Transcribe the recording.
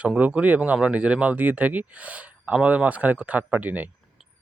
সংগ্রহ করি এবং আমরা নিজেরাই মাল দিয়ে থাকি। আমাদের মাঝখানে থার্ড পার্টি নেই।